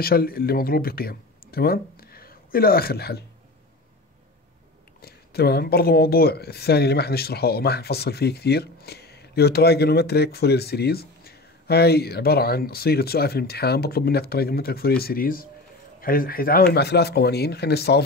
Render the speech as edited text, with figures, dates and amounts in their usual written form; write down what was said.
اللي مضروب بقيم، تمام، وإلى آخر الحل. تمام. برضو موضوع الثاني اللي ما حنشرحه أو ما حنفصل فيه كثير اللي هو trigonometric Fourier series. هاي عبارة عن صيغة سؤال في الامتحان، بطلب منك trigonometric Fourier series، حيتعامل مع ثلاث قوانين، خلينا نستعرض.